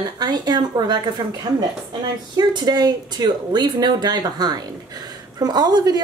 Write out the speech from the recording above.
I am Rebecca from Chemnitz, and I'm here today to leave no dye behind. From all the videos